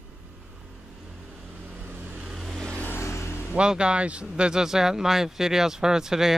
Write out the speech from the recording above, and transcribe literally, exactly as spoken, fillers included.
Well guys, this is it, my videos for today.